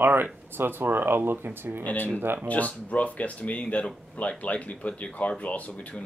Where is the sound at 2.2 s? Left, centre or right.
Right.